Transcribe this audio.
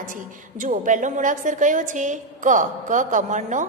છે. જુઓ, પહેલો મૂળાક્ષર કયો છે? ક. ક કમળનો.